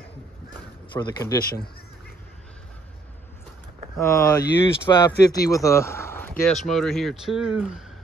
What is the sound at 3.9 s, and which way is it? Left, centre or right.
Speech, centre.